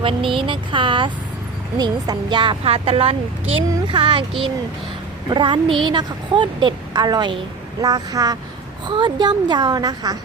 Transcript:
วันนี้นะคะ หนิงสัญญาพาตะล่อนกินค่ะกิน ร้านนี้นะคะ โคตรเด็ดอร่อย ราคาโคตรย่อมเยานะคะ